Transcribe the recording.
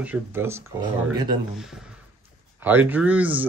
Your best card. Hydrooze